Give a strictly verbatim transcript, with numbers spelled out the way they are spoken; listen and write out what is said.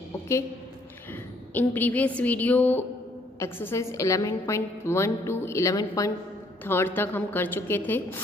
Okay, in previous video exercise eleven point one to eleven point third तक हम कर चुके थे।